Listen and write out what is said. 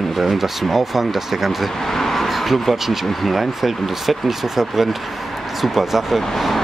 Oder irgendwas zum Auffangen, dass der ganze Klumpatsch nicht unten reinfällt und das Fett nicht so verbrennt. Super Sache.